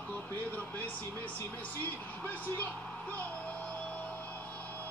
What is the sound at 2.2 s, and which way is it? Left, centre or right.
Speech, left.